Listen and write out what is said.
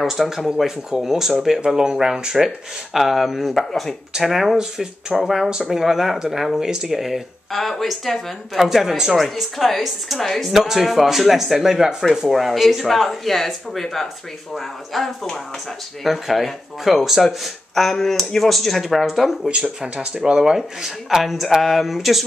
Brows done, come all the way from Cornwall, so a bit of a long round trip. About, I think, 10 hours, 12 hours, something like that. I don't know how long it is to get here. Well, it's Devon. But oh, Devon, sorry. It's close, it's close. Not too far, so less than, maybe about 3 or 4 hours each way. About, yeah, it's probably about 3-4 hours. 4 hours, actually. Okay, yeah, 4 cool. Hours. So you've also just had your brows done, which look fantastic, by the way. Thank you. And just